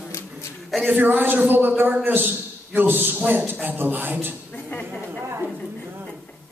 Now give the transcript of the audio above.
And if your eyes are full of darkness, you'll squint at the light.